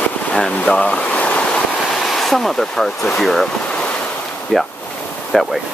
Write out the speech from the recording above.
And some other parts of Europe. Yeah, that way.